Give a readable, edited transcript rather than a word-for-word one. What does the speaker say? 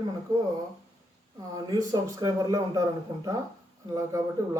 మనకు న్యూస్ సబ్స్క్రైబర్లే ఉంటారనుకుంటా అలా కాబట్టి.